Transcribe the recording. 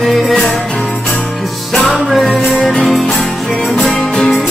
'Cause I'm ready to bring you.